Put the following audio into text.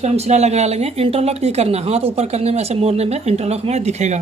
हम सिलाई लगा लेंगे, इंटरलॉक नहीं करना, हाथ ऊपर करने में ऐसे मोड़ने में इंटरलॉक हमारा दिखेगा।